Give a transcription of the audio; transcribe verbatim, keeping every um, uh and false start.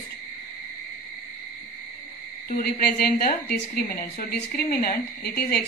To represent the discriminant. So discriminant, it is.